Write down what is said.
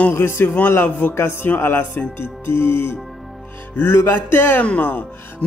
En recevant la vocation à la sainteté. Le baptême.